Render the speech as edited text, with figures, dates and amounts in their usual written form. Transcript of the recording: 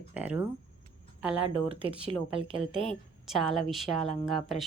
చెప్పారు. అలా డోర్ తెరిచి లోపలికి వెళ్తే చాలా విశాలంగా.